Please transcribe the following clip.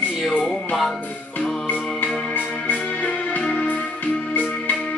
Yêu mặn mà.